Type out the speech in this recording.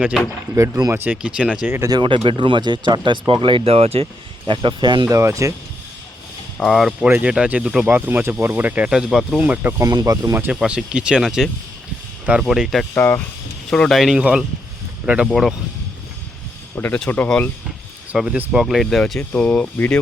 আছে, বেডরুম আছে, কিচেন আছে। এটা যেরকম একটা বেডরুম আছে, চারটা স্পট লাইট দেওয়া আছে, একটা ফ্যান দেওয়া আছে। আর পরে যেটা আছে দুটো বাথরুম আছে পরপর, একটা অ্যাটাচ বাথরুম, একটা কমন বাথরুম আছে, পাশে কিচেন আছে। তারপরে এটা একটা ছোটো ডাইনিং হল, ওটা একটা বড়, ওটা একটা ছোটো হল, সবেতে স্পট লাইট দেওয়া আছে। তো ভিডিও।